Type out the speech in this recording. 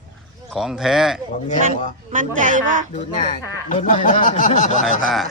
ของแท้ มันใจว่า ดูหน้า บ่ให้พลาด บ่ให้พลาด